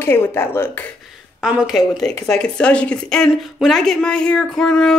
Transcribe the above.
Okay with that look. I'm okay with it because I can still, as you can see, and when I get my hair cornrowed,